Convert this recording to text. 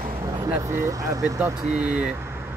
احنا بالضبط في.